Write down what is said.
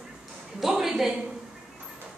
Добрий день.